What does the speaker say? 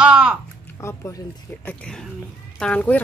Apa sing di tanganku.